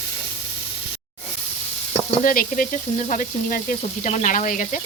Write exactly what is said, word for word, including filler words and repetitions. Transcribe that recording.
বন্ধুরা দেখতে পেয়েছো সুন্দরভাবে চিংড়ি মাছ দিয়ে সবজিটা আমার নাড়া হয়ে গেছে।